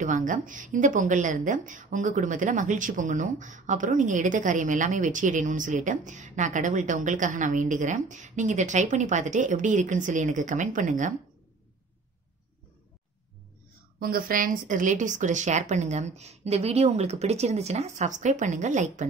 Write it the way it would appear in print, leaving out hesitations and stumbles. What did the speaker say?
வாங்க. இந்த பொங்கல்ல இருந்து உங்கள் குடும்பத்தில் மகிழ்ச்சி பொங்கணும், அப்புறம் நீங்கள் எடுத்த காரியம் எல்லாமே வெற்றி அடையணும்னு சொல்லிட்டு நான் கடவுள்கிட்ட உங்களுக்காக நான் வேண்டுகிறேன். நீங்கள் இதை ட்ரை பண்ணி பார்த்துட்டு எப்படி இருக்குன்னு சொல்லி எனக்கு கமெண்ட் பண்ணுங்கள். உங்கள் ஃப்ரெண்ட்ஸ், ரிலேட்டிவ்ஸ் கூட ஷேர் பண்ணுங்கள். இந்த வீடியோ உங்களுக்கு பிடிச்சிருந்துச்சுன்னா சப்ஸ்கிரைப் பண்ணுங்கள், லைக் பண்ணுங்கள்.